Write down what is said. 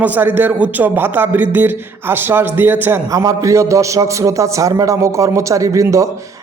কর্মচারীদের উচ্চ ভাতা বৃদ্ধির আশ্বাস দিয়েছেন। আমার প্রিয় দর্শক শ্রোতা, স্যার ম্যাডাম ও কর্মচারীবৃন্দ,